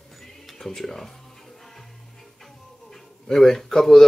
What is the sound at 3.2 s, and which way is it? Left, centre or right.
Speech, centre.